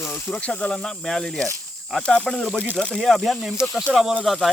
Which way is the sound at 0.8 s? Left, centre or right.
Centre.